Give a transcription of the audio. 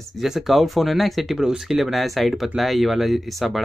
जैसे curve phone है ना X80 Pro, उसके लिए बनाया, साइड पतला है, ये वाला हिस्सा बड़ा।